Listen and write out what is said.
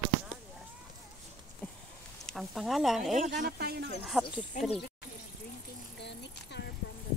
Ang pangalan eh Happy Tree. Drinking the nectar from the